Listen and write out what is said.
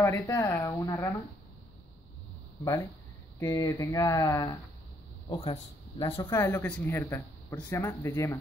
Vareta, una rama, ¿vale? Que tenga hojas. Las hojas es lo que se injerta, por eso se llama de yema.